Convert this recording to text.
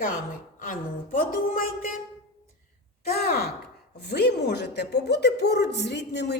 Ану, подумайте. Так, ви можете побути поруч з рідними.